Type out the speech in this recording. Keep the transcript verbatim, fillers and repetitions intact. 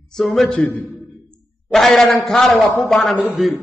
Soo uma jeedin. Waxay yidhahdeen kaale waa kuu baahana nagu biiri.